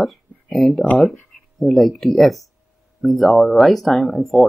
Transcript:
and R like TF, means our rise time and fall.